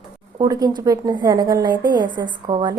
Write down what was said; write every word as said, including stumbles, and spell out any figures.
ఉడికించి పెట్టిన శనగలను అయితే వేసేసుకోవాలి.